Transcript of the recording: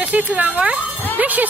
Daar zitten we hoor. Lusjes.